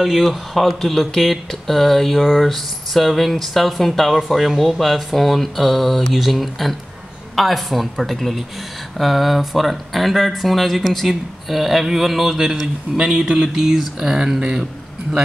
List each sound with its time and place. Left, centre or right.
0.0 s speech: centre
12.9 s speech: centre